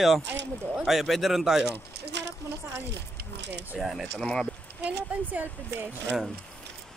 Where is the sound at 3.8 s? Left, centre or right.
Centre.